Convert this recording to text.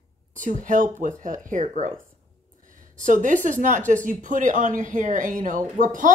to help with hair growth. So this is not just you put it on your hair and, you know, Rapunzel.